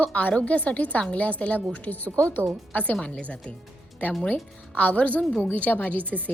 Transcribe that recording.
तो आरोग्यासाठी चांगल्या असलेल्या गोष्टी चुकवतो असे मानले जाते. त्यामुळे आवर्जून भोगीच्या भाजीचे.